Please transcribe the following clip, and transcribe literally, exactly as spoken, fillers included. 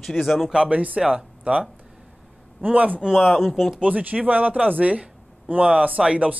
Utilizando um cabo R C A, tá? Uma, uma, um ponto positivo é ela trazer uma saída.